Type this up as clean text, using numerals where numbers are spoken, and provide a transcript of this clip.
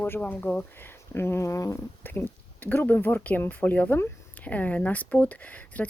Ułożyłam go takim grubym workiem foliowym na spód. Z racji